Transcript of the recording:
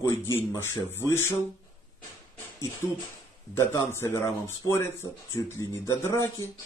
Какой день Моше вышел, и тут Датан с Авирамом спорятся, чуть ли не до драки.